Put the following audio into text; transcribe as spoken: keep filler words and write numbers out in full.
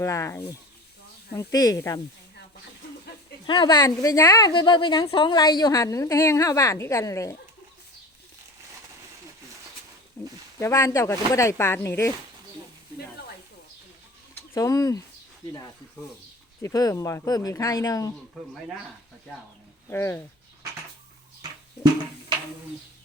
หลาย มังตี้ดำ ห้าบ้านก็ไปหยังไปเบิ่งไปหยังสองไรอยู่หันมันก็แห้งห้าบ้านที่กันแหละ จะบ้านเจ้าก็จะบ่ได้ปานนี่เด้ สม ที่นาที่เพิ่ม สิเพิ่มบ่เพิ่มอีกให้หนึง เพิ่มให้หน้าพระเจ้านะ เออ